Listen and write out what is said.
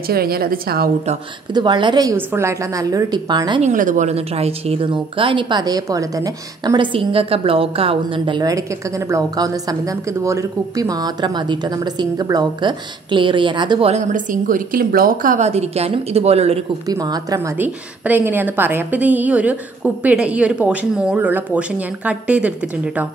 കഴിഞ്ഞാൽ അത് ചാവും കേട്ടോ. ഇത് വളരെ യൂസ്ഫുൾ ആയിട്ടുള്ള നല്ലൊരു ടിപ്പാണ്. നിങ്ങളിതുപോലെ ഒന്ന് ട്രൈ ചെയ്ത് നോക്കുക. ഇനിയിപ്പോൾ അതേപോലെ തന്നെ നമ്മുടെ സിങ്കൊക്കെ ബ്ലോക്ക് ആവുന്നുണ്ടല്ലോ, ഇടയ്ക്കൊക്കെ ഇങ്ങനെ ബ്ലോക്ക് ആവുന്ന സമയത്ത് നമുക്ക് ഇതുപോലൊരു കുപ്പി മാത്രം മതി കേട്ടോ നമ്മുടെ zinc block clear ചെയ്യാൻ. അതുപോലെ നമ്മുടെ സിങ്ക് ഒരിക്കലും ബ്ലോക്ക് ആവാതിരിക്കാനും ഇതുപോലുള്ളൊരു കുപ്പി മാത്രം മതി. അപ്പോൾ അതെങ്ങനെയാണെന്ന് പറയാം. അപ്പോൾ ഇത് ഈ ഒരു കുപ്പിയുടെ ഈ ഒരു പോർഷൻ, മുകളിലുള്ള പോർഷൻ ഞാൻ കട്ട് ചെയ്തെടുത്തിട്ടുണ്ട് കേട്ടോ.